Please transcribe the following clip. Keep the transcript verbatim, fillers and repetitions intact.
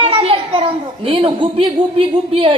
ಒಂದು. ನೀನು ಗುಬ್ಬಿ ಗುಬ್ಬಿ ಗುಬ್ಬಿ.